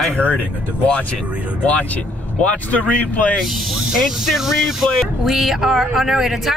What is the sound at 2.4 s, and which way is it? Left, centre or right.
Speech, left.